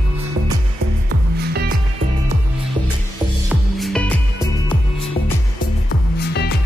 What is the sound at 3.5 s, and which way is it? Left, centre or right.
Music, centre.